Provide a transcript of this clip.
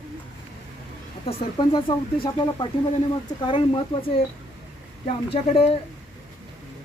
आता सरपंचाचा उद्देश आपल्याला पाठिंबा देण्यामागचं कारण महत्त्वाचं आहे की आमच्याकडे.